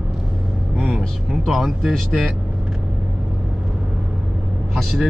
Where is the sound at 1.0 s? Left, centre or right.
Centre.